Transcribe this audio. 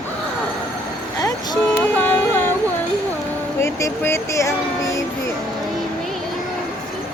Action! Pretty, pretty ang baby. Oh.